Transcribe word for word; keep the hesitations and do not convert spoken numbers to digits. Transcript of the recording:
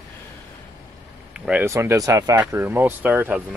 Right, this one does have factory remote start, has a